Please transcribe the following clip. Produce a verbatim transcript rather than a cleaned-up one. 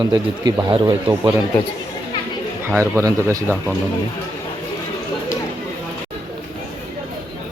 जितकी बाहेर होईल तोपर्यंतच बाहेरपर्यंत तशी दाखवणार मी.